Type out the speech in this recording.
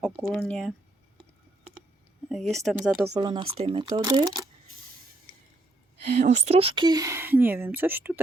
Ogólnie jestem zadowolona z tej metody. Ostróżki, nie wiem, coś tutaj.